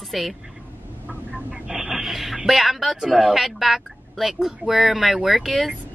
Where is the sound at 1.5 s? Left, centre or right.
Right.